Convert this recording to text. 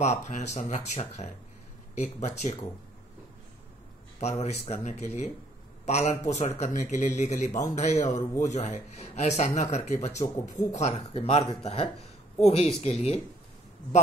बाप हैं, संरक्षक है, एक बच्चे को परवरिश करने के लिए, पालन पोषण करने के लिए लीगली बाउंड है, और वो जो है ऐसा न करके बच्चों को भूखा रख के मार देता है, वो भी इसके लिए।